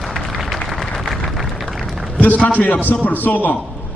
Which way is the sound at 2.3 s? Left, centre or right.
Left.